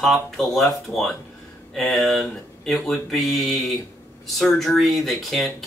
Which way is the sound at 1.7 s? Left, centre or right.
Centre.